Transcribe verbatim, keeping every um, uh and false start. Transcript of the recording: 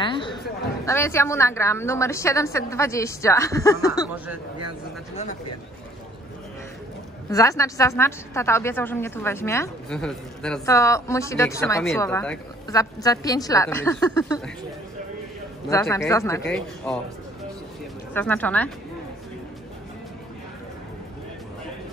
No więc ja mu nagram numer siedemset dwadzieścia. Mama, może ja zaznaczę na mapie. Zaznacz, zaznacz. Tata obiecał, że mnie tu weźmie. Teraz To musi dotrzymać słowa. Tak? Za, za pięć lat. No, czekaj, zaznacz, zaznacz. Czekaj. O. Zaznaczone.